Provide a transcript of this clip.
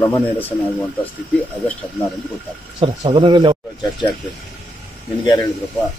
ಭ್ರಮ ನಿರಸನ ಆಗುವಂಥ ಸ್ಥಿತಿ ಆಗಸ್ಟ್ 16ರಂದು ಗೊತ್ತಾಗ್ತದೆ. ಸರ್, ಸದನದಲ್ಲಿ ಚರ್ಚೆ ಆಗ್ತದೆ. ನಿನ್ಗೆ ಯಾರು ಹೇಳಿದ್ರಪ್ಪ?